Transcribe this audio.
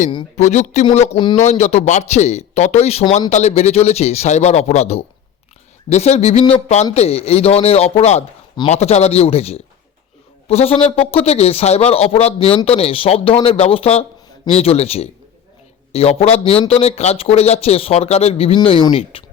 প্রযুক্তিমূলক উন্নয়ন যত বাড়ছে, ততই সমানতালে বেড়ে চলেছে সাইবার অপরাধও। দেশের বিভিন্ন প্রান্তে এই ধরনের অপরাধ মাথাচাড়া দিয়ে উঠেছে। প্রশাসনের পক্ষ থেকে সাইবার অপরাধ নিয়ন্ত্রণে সব ধরনের ব্যবস্থা নিয়ে চলেছে। এই অপরাধ নিয়ন্ত্রণে কাজ করে যাচ্ছে সরকারের বিভিন্ন ইউনিট।